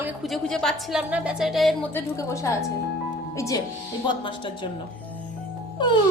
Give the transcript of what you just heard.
খুঁজে খুঁজে পাচ্ছিলাম না, বেচারাটা এর মধ্যে ঢুকে বসে আছে, এই যে এই বদমাসটার জন্য।